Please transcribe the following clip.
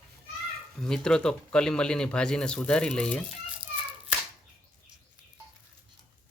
મિત્રો, તો કલીમલીની ભાજીને સુધારી લઈએ.